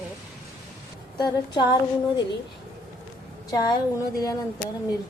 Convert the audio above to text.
तर 4 उणं दिली. 4 उणं दिल्यानंतर मिरची.